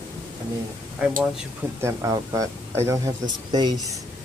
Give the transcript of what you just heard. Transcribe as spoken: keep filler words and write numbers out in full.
I mean, I want to put them out, but I don't have the space.